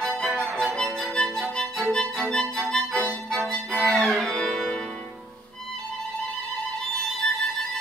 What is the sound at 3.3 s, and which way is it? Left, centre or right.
Violin, centre.